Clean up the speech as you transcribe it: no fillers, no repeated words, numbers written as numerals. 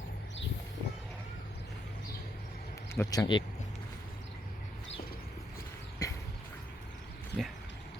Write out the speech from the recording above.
รถช่างเอก เนี่ย